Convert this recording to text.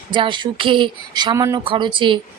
যা সুখে সামান্য খরচে।